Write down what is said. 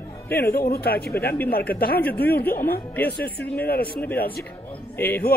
Renault da onu takip eden bir marka. Daha önce duyurdu ama piyasaya sürümleri arasında birazcık.